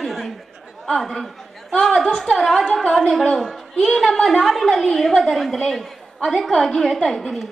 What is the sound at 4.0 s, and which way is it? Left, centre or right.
A woman's voice, centre.